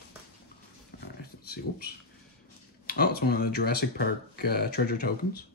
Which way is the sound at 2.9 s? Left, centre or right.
Left.